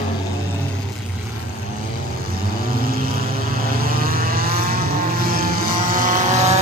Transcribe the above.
(no speech)